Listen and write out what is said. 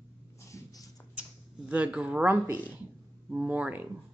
The grumpy morning.